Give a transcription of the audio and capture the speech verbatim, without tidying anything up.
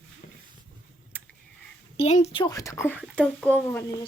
Я нічого такого толкового не.